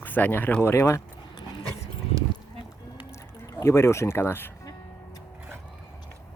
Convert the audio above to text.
Ксеня Григор'єва. І Варюшенька наш.